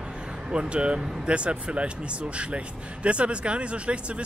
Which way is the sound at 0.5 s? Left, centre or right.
Right.